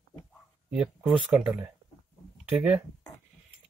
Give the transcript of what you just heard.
ये cruise control है, ठीक है।